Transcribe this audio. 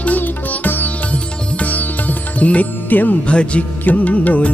നിത്യം ഭജിക്കുന്നു.